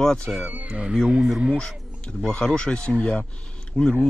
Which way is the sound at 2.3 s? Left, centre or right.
Left.